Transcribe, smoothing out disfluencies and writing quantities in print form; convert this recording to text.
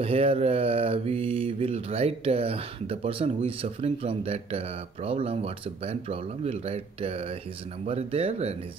Here we will write the person who is suffering from that problem, WhatsApp ban problem, will write his number there and his